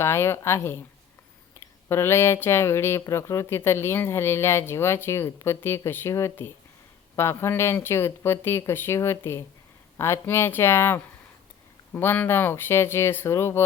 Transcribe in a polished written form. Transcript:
काय आहे? प्रलयाच्या वेळी प्रकृतीत लीन झालेल्या जीवाची उत्पत्ती कशी होते? पाखंड्यांची उत्पत्ती कशी होते? आत्म्याच्या बंधमोक्षाचे स्वरूप.